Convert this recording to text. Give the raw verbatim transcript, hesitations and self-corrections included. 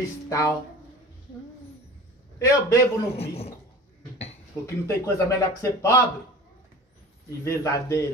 Cristal. Eu bebo no bico. Porque não tem coisa melhor que ser pobre e verdadeiro.